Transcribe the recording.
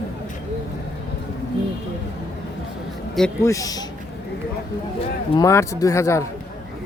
21 March 2000।